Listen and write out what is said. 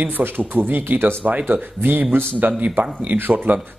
Infrastruktur, wie geht das weiter? Wie müssen dann die Banken in Schottland